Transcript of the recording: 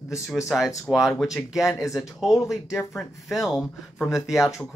The Suicide Squad, which again is a totally different film from the theatrical